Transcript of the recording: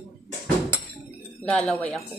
Lalaway ako.